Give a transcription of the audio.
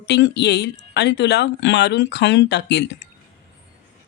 येईल आणि तुला मारून खाऊन टाकेल.